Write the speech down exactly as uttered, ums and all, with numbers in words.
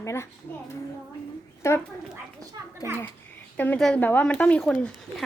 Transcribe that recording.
ไหมล่ะ แดดมันร้อนนะ แต่ว่า คนดูอาจจะชอบก็ได้ แต่ไงแต่มันจะแบบว่ามันต้องมีคน